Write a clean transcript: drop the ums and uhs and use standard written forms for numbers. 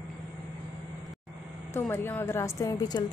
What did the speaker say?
तो मरियम अगर रास्ते में भी चलती।